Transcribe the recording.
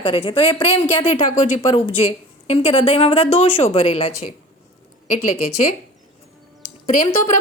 કરે છે, તો એ પ્રેમ ક્યાંથી ઠાકોરજી પર ઉપજે? કેમ કે હૃદયમાં બધા દોષો ભરેલા છે. એટલે કે છે, પ્રેમ તો.